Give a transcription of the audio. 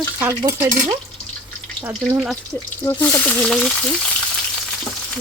শাক বসাই দিব, তার জন্য হলো আজকে রসুন কাটতে ভুলে গেছি।